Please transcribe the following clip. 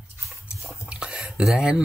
Then